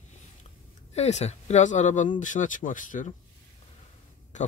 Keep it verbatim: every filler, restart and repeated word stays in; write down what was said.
Neyse, biraz arabanın dışına çıkmak istiyorum.